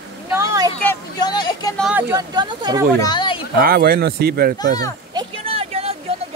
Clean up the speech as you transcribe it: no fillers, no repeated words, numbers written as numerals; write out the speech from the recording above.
No, es que yo no estoy enamorada y Ah, bueno, sí, pero puede ser. No, es que yo.